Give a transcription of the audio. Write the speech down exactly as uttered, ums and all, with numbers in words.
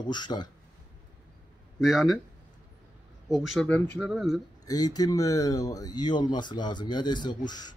Kuşlar. Ne yani? O kuşlar benimkilere benziyor. Eğitim e, iyi olması lazım. Ya da ise kuş.